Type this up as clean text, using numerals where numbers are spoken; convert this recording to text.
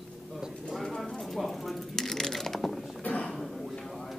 Well, on.